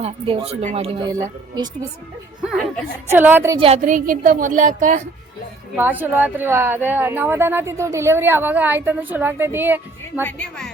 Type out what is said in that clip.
ದೇವ್ರ ಚಲೋ ಮಾಡ್ಲಿ ಎಲ್ಲ. ಎಷ್ಟು ಬಿಸಿ ಚಲೋ ಆತ್ರಿ ಜಾತ್ರೆಗಿಂತ ಮೊದ್ಲ ಅಕ್ಕ, ಭಾಳ ಚಲೋ ಆತ್ರಿ. ಅದ ನಾವದನತ್ತಿತ್ತು ಡೆಲಿವರಿ ಅವಾಗ ಆಯ್ತಂದ್ರೆ ಚಲೋ ಆಗ್ತೈತಿ. ಮತ್ತೆ.